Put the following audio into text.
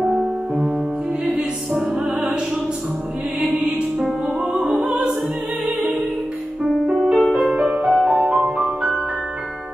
His fashion's quaint mosaic.